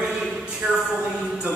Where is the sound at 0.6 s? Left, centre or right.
Right.